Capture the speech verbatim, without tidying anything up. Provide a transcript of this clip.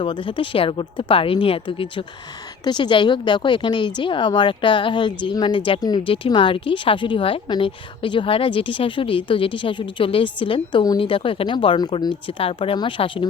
তোমাদের সাথে শেয়ার করতে পারিনি এত কিছু। তো সে যাই হোক, দেখো এখানে এই যে আমার একটা মানে জেঠিমা আর কি, শাশুড়ি হয়, মানে ওই যে হয় না জেঠি শাশুড়ি, তো জেঠি শাশুড়ি চলে এসেছিলেন, তো উনি দেখো এখানে বরণ করে নিচ্ছে। তারপরে আমার শাশুড়ি।